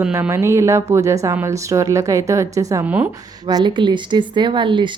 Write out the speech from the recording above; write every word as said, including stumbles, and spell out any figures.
ఉందామని ఇలా పూజా సామాన్ల స్టోర్లోకి అయితే వచ్చేసాము. వాళ్ళకి లిస్ట్ ఇస్తే వాళ్ళ లిస్ట్.